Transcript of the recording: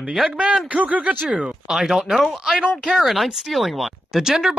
The Eggman Cuckoo Cachoo. I don't know, I don't care, and I'm stealing one. The gender.